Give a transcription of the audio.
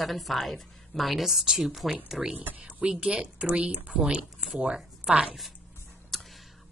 75 minus 2.3, we get 3.45.